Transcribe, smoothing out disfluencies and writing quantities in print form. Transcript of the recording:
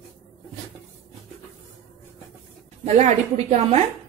நல்லா அடி பிடிக்காம.